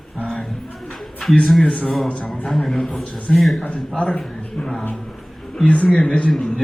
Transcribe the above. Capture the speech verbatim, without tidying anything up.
아, 이승에서 잘못하면은 또 저승에까지 따라가겠구나. 이승에 맺은 인연.